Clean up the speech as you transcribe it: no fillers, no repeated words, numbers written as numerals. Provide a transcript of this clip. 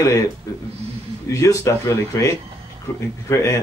Use that really